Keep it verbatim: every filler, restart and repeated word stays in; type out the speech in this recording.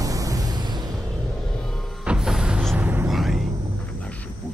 Ступай, наши.